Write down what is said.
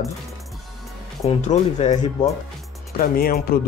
Controle VR Box, para mim é um produto.